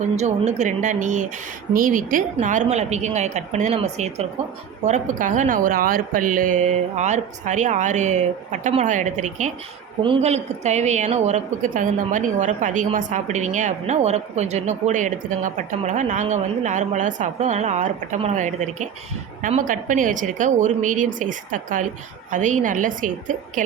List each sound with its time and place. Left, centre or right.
0.0 s a woman's voice: right